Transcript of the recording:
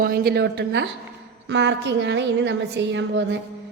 പോയിന്റിലോട്ടുള്ള marking ആണ് ഇനി നമ്മൾ ചെയ്യാൻ പോകുന്നത്.